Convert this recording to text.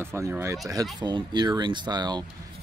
On your eye. It's a headphone earring style.